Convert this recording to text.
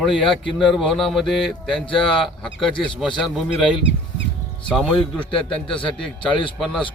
त्यामुळे या किन्नर भवनामध्ये त्यांच्या हक्काची स्मशानभूमी राहील. सामूहिकदृष्ट्या त्यांच्यासाठी एक 40-50.